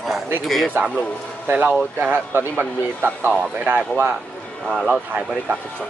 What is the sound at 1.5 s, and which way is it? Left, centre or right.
A man's voice, right.